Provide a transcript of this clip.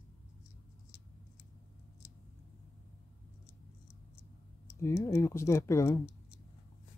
Sí, hay unas cositas despegadas, ¿eh?